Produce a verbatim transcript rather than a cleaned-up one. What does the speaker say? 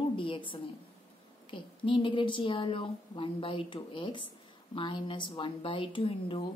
D X എന്ന്. Okay, ഇനി integrate ചെയ്യാമല്ലോ. One by two x minus one by two into.